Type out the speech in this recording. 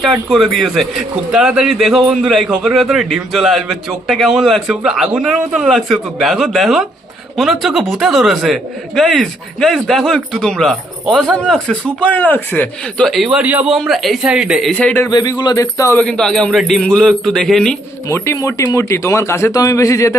Start করে দিয়েছে। খুব তাড়াতাড়ি দেখো বন্ধুরা, এই খোপের ভেতরে ডিম চলে আসবে। চোখটা কেমন লাগছে, পুরো আগুনের মতন লাগছে তো। দেখো দেখো, মনে হচ্ছে ওকে ভূতে ধরেছে। গাইজ গাইজ দেখো একটু তোমরা, অসাম লাগছে, সুপার লাগছে। তো এইবার যাবো আমরা এই সাইডে, এই সাইডের বেবিগুলো দেখতে হবে, কিন্তু আগে আমরা ডিমগুলো একটু দেখে নিই। মোটি মোটি মোটি, তোমার কাছে তো আমি বেশি যেতে